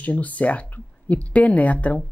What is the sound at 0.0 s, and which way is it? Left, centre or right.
A woman's voice, left.